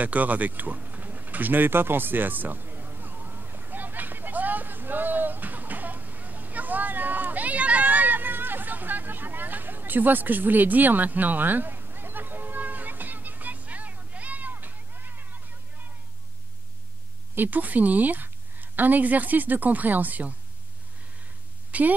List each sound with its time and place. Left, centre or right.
0.0 s pigeon: right
17.4 s a woman's voice: right
21.7 s a sound: right